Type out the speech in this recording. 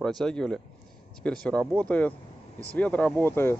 Протягивали. Теперь все работает, и свет работает.